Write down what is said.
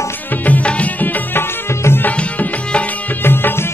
(no speech)